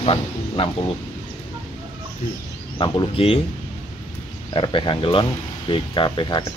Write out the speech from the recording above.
60G RPH Gelon BKPH.